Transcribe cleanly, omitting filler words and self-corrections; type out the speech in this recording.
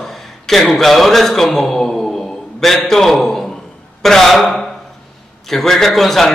Que jugadores como Beto Prado, que juega con San